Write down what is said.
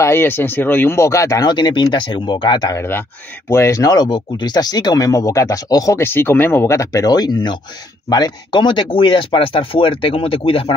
Ahí el Sensi Roddy, un bocata, ¿no? Tiene pinta de ser un bocata, ¿verdad? Pues no, los culturistas sí comemos bocatas. Ojo que sí comemos bocatas, pero hoy no, ¿vale? ¿Cómo te cuidas para estar fuerte? ¿Cómo te cuidas para